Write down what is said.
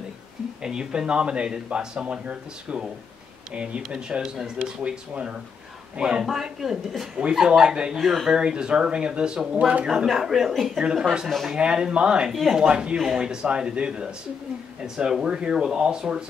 And you've been nominated by someone here at the school, and you've been chosen as this week's winner. Well, my goodness. We feel like that you're very deserving of this award. Well, I'm not really. You're the person that we had in mind, people like you, when we decided to do this. And so we're here with all sorts